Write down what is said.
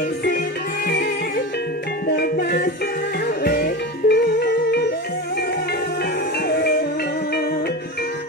Sini.